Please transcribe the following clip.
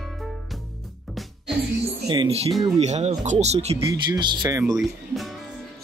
And here we have Koseki Biju's family.